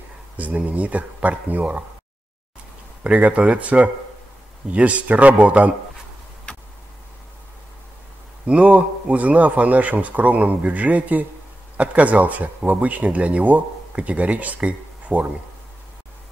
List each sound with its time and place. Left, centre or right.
0.4 s speech: right
3.0 s speech: right
8.5 s speech: right